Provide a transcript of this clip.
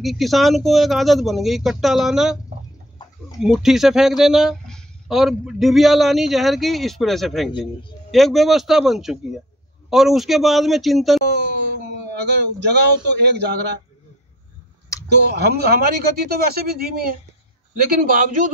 कि किसान को एक आदत बन गई, कट्टा लाना, मुट्ठी से फेंक देना और डिबिया लानी जहर की, स्प्रे से फेंक देनी, एक व्यवस्था बन चुकी है। और उसके बाद में चिंतन, अगर जगह हो तो एक जाग रहा है, तो हमारी गति तो वैसे भी धीमी है, लेकिन बावजूद।